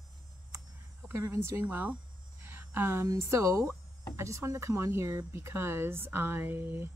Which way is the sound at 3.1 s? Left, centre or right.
Right.